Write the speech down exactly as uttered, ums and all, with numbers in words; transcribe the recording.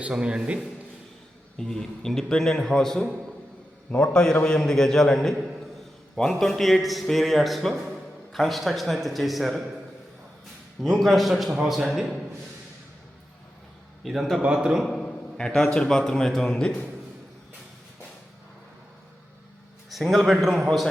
ఉన్నాయండి. ఈ independent house నూట ఇరవై ఎనిమిది గజాలండి. One twenty eight square యార్డ్స్లో construction అయితే చేశారు. New construction house అండి. ఇదంతా bathroom, attached bathroom అయితే ఉంది. Single bedroom house.